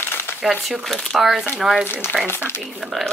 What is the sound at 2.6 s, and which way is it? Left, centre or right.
Speech, centre.